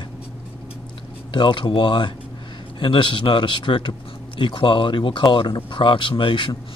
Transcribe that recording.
Delta y. And this is not a strict equality. We'll call it an approximation.